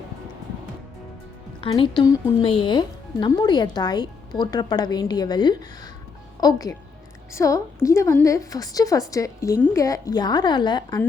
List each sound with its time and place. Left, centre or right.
1.6 s speech: left